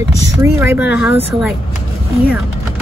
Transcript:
A tree right by the house, so like, yeah.